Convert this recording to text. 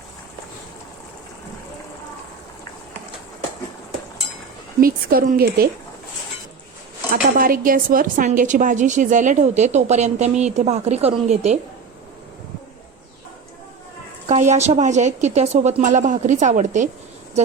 Mix करून घेते. आता बारीक गॅसवर सांडग्याची भाजी शिजायला ठेवते. तोपर्यंत मी इथे भाकरी करून घेते. काही अशा भाज्या आहेत की त्यासोबत मला भाकरीच आवडते.